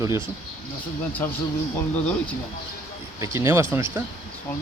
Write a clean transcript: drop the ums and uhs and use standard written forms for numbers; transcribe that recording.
Oluyorsun? Nasıl ben çalışıyorum, benim kolumda doğru ki ben. Peki ne var sonuçta?